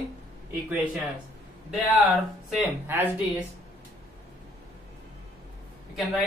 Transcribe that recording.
Equations. They are same as it is. You can write.